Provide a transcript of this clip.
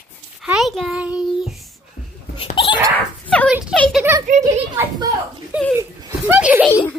Hi guys. Someone's chasing after me. My phone. Okay.